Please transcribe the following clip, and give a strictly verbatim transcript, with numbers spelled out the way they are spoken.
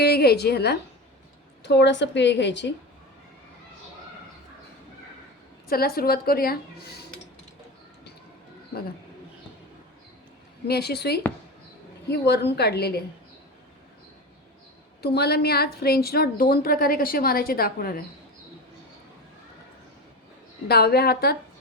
पिळी घ्यायची ह्याला, थोडंसं पिळी घ्यायची. चला सुरुवात करूया. बघा, मी अशी सुई ही वरून काढलेली आहे. तुम्हाला मी आज फ्रेंच not दोन प्रकारे कसे मारायचे दाखवणार आहे. डाव्या हातात.